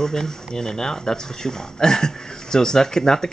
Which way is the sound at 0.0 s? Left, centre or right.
Centre.